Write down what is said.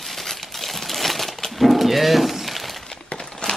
Yes.